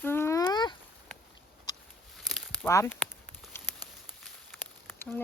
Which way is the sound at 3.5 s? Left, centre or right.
Centre.